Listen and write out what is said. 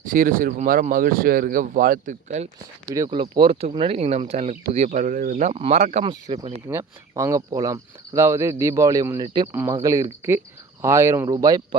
சீரு சிறப்புமாற மகிழ்ச்சியாக இருக்க வாழ்த்துக்கள். வீடியோக்குள்ளே போகிறதுக்கு முன்னாடி நீங்கள் நம்ம சேனலுக்கு புதிய பார்வையாளர் இருந்தால் மறக்காமல் சப்ஸ்கிரைப் பண்ணிக்கோங்க. வாங்க போகலாம். அதாவது தீபாவளியை முன்னிட்டு மகளிருக்கு 1000 ரூபாய்.